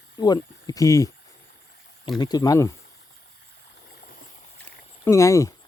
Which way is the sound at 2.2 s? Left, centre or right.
Centre.